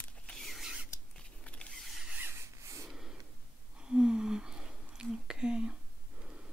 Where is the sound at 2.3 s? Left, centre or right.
Right.